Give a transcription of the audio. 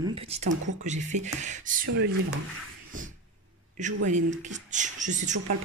Mon petit encours que j'ai fait sur le livre Joual Kitsch, je sais toujours pas le